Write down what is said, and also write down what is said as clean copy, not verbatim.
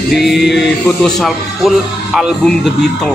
Di foto sampul album The Beatles.